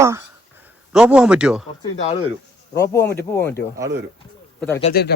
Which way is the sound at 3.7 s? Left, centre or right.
Centre.